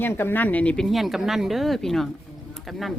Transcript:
เฮียนกำนันเนี่ยนี่เป็นเฮียนกำนันเด้อพี่น้องกำนัน